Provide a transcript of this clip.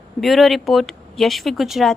Bureau report, Yashvi Gujarat.